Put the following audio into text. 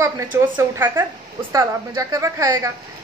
अपने चोंच से उठाकर उस तालाब में जाकर रखाएगा।